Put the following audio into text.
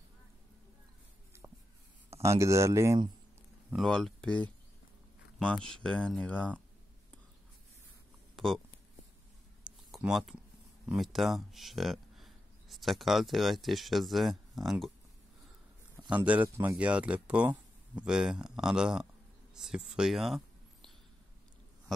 הגדלים לא על פי מה שנראה פה, כמו המיטה שהסתכלתי, ראיתי שזה הדלת מגיעה עד לפה ועד הספרייה.